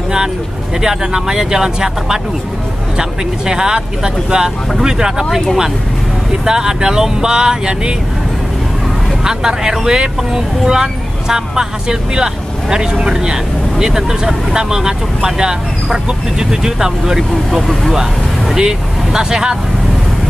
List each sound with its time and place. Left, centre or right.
0.8 s speech: centre
6.4 s speech: centre
9.2 s speech: centre
17.5 s speech: centre
18.6 s speech: centre